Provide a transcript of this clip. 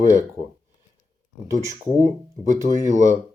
Ревеку, дочку Бетуїла.